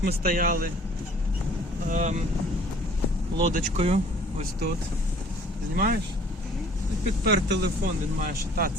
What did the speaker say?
Ми стояли лодочкою ось тут. Знімаєш? Підпер телефон, він має шататися.